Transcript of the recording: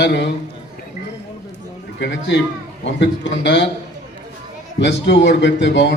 ఇక్కడి నుంచి పంపించకుండా +2 కూడా పెడితే బాగుంటుంది.